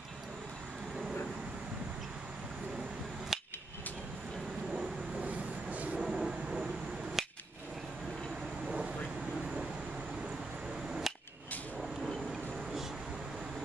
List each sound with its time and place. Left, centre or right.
3.3 s hammer: centre
5.2 s vehicle: right
5.9 s train: centre
7.2 s a sound: centre
8.6 s vehicle: centre
10.9 s a sound: centre